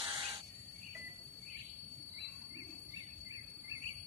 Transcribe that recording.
(no speech)